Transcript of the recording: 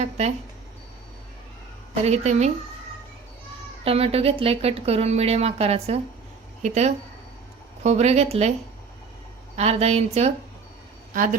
शकताय. तर इथं मी टोमॅटो घेतलं आहे कट करून मिडियम आकाराचं. इथं खोबरं घेतलं आहे, अर्धा इंच. अद्रक.